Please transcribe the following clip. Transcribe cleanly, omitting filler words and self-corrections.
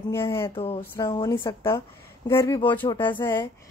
हैं तो उस तरह हो नहीं सकता। घर भी बहुत छोटा सा है।